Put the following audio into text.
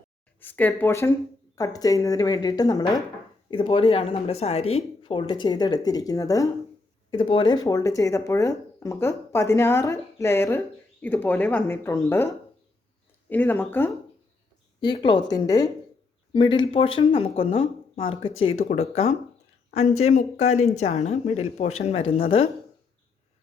Skirt portion cut ചെയ്യുന്നതിന് വേണ്ടിയിട്ട് നമ്മൾ ഇതുപോലെയാണ് നമ്മുടെ സാരി ഫോൾഡ് ചെയ്തെടുത്തിരിക്കുന്നത്. ഇതുപോലെ ഫോൾഡ് ചെയ്തപ്പോൾ നമുക്ക് 16 ലെയർ ഇതുപോലെ വന്നിട്ടുണ്ട്. ഇനി നമുക്ക് ഈ ക്ലോത്തിന്റെ മിഡിൽ പോർഷൻ നമുക്കൊന്ന് മാർക്ക് ചെയ്ത് കൊടുക്കാം. 5.75 ഇഞ്ചാണ് മിഡിൽ പോർഷൻ വരുന്നത്.